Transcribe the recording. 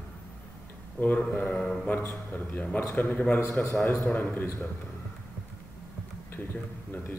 और मर्ज कर दिया। मर्ज करने के बाद इसका साइज़ थोड़ा इंक्रीज़ करते हैं, ठीक है। नतीजा।